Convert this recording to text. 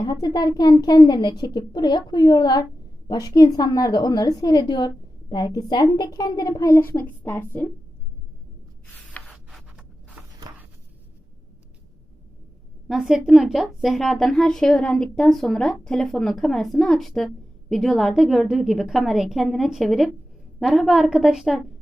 Seyahat ederken kendilerine çekip buraya koyuyorlar. Başka insanlar da onları seyrediyor. Belki sen de kendini paylaşmak istersin. Nasrettin Hoca Zehra'dan her şeyi öğrendikten sonra telefonun kamerasını açtı. Videolarda gördüğü gibi kamerayı kendine çevirip "Merhaba arkadaşlar.